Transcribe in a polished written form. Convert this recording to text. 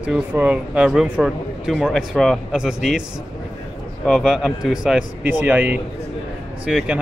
Room for two more extra SSDs of M2 size PCIe, so you can